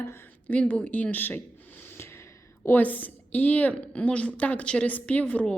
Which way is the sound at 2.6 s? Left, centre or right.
Left.